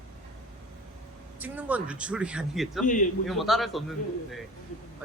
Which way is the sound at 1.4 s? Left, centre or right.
Centre.